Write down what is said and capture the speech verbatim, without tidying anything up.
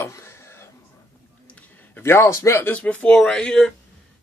If y'all smelled this before right here,